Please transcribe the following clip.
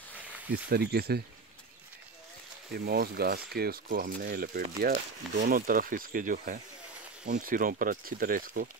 इस तरीके से ये मॉस घास के उसको हमने लपेट दिया। दोनों तरफ इसके जो है उन सिरों पर अच्छी तरह इसको।